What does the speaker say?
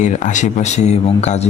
এর আশেপাশে এবং কাজী।